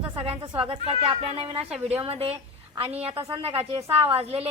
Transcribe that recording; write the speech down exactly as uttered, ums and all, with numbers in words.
सगळ्यांचं स्वागत करते आपल्या नवीन अशा व्हिडिओमध्ये. आणि आता संध्याकाळचे सहा वाजलेले.